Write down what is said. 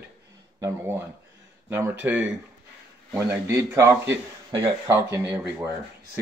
Number one. Number two, when they did caulk it, they got caulking everywhere.